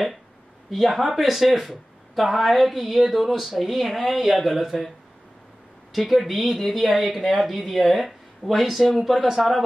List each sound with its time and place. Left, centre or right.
0.7 s speech: centre
5.9 s speech: centre